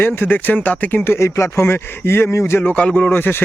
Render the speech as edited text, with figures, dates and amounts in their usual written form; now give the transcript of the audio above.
Length দেখছেন তাতে কিন্তু এই প্ল্যাটফর্মে ইএমইউ যে লোকালগুলো রয়েছে।